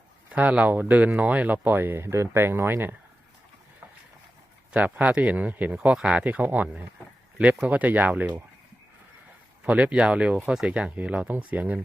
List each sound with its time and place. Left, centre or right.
0.3 s speech: centre
4.7 s speech: centre
9.6 s speech: centre